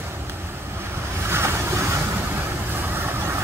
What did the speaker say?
(no speech)